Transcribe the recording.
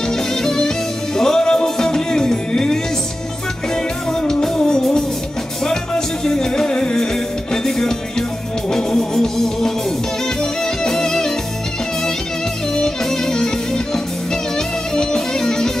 Τώρα που φεύγεις μακριά μου, πάρε μαζί και την καρδιά μου.